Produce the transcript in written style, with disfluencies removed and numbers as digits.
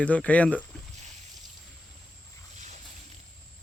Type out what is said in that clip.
ಇದು ಕೈಯಂದು.